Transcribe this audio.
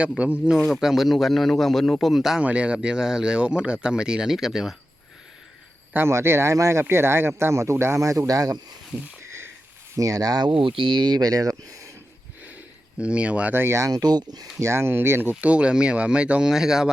ครับผมนู่นกับกลางเบิร์นนู่กันนู่นกลางเบิร์นนู่ป้มตั้งไว้เลยครับเดี๋ยวก็เหลือออกหมดครับทำไปทีละนิดครับเดี๋ยวมา ตามว่าเตี้ยได้ไหมครับเตี้ยได้ครับตามว่าตุกดาไหมตุกดาครับ เมียดาอู้จีไปเลยครับ เมียว่าถ้ายางตุกยางเรียนกุบตุกแล้วเมียว่าไม่ต้องให้กา